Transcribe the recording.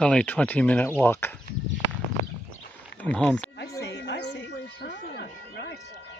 Only 20-minute walk from home. I see, I see. Ah, right.